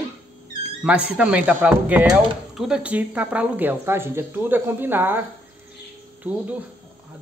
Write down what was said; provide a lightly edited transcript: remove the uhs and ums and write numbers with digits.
Mas se também tá para aluguel, tudo aqui tá para aluguel, tá, gente? Tudo é combinar, tudo.